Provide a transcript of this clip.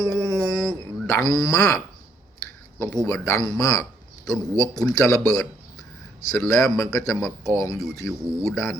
ดังมาก ต้องพูดว่าดังมาก จนหัวคุณจะระเบิด เสร็จแล้วมันก็จะมากองอยู่ที่หูด้าน